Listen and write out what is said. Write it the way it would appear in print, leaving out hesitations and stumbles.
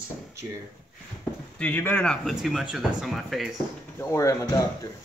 Cheer. Dude, you better not put too much of this on my face. Don't worry, I'm a doctor.